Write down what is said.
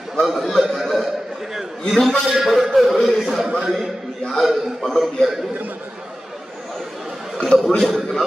அதான் நல்ல கதை. இது மாதிரி படத்தை உதயநிதி சார் மாதிரி நீ யாரும் பண்ண முடியாது. அந்த புருஷனுக்கு.